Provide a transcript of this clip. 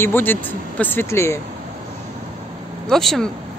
И будет посветлее. В общем,